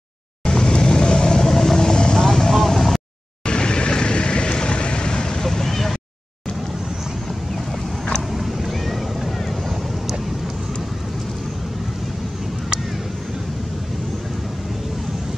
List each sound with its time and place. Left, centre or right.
0.5 s vehicle: left
1.4 s vehicle: centre
3.4 s vehicle: left
5.4 s vehicle: centre
8.4 s boat: centre